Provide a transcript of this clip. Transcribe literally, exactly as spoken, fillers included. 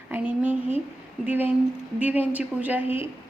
आणि मी ही दिव्यां दिव्यांची पूजा ही.